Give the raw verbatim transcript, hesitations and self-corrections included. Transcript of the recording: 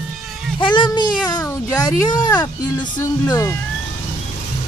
Hello मियाँ, जा रही हो आप? ये लो सूंघ लो।